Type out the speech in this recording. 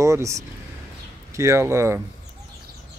Flores que ela.